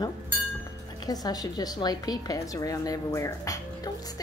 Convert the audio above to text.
I guess I should just lay pee pads around everywhere. Don't